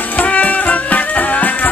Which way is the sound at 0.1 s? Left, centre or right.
Left.